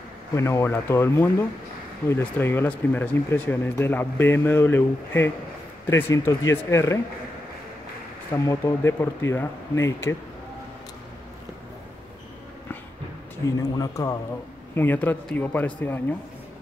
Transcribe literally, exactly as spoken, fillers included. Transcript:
Bueno, hola a todo el mundo. Hoy les traigo las primeras impresiones de la B M W G trescientos diez R, esta moto deportiva naked. Tiene un acabado muy atractivo para este año.